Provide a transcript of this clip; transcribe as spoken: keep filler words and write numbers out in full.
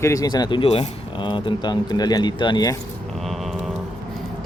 Okay, di sini saya nak tunjuk eh uh, tentang kendalian litar ni eh. Uh,